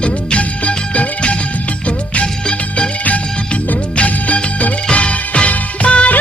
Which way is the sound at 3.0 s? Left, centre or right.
Left.